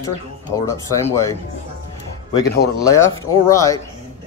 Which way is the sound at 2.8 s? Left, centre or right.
Centre.